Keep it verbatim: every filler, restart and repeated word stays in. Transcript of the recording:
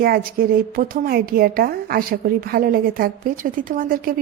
আজকের এই প্রথম আইডিয়াটা আশা করি ভালো লেগে থাকবে। যদি তোমাদেরকে।